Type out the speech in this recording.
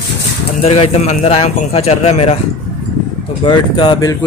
अंदर का एकदम अंदर आया हूँ, पंखा चल रहा है मेरा, तो बर्ड का बिल्कुल।